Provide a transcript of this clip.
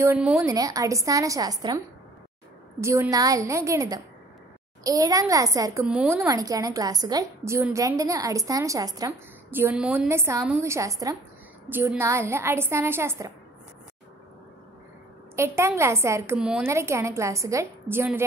June 3-ന് അടിസ്ഥാന ശാസ്ത്രം, June 4-ന് ഗണിതം. ഏഴാം ക്ലാസ്സുകാർക്ക് 3 മണിക്കാണ് ക്ലാസ്സുകൾ. ജൂൺ 2-ന് അടിസ്ഥാന ശാസ്ത്രം, ജൂൺ 3-ന് സാമൂഹ്യശാസ്ത്രം, ജൂൺ 4-ന് അടിസ്ഥാന ശാസ്ത്രം. എട്ടാം ക്ലാസ്സുകാർക്ക് 3:30-ക്കാണ് ക്ലാസ്സുകൾ. ജൂൺ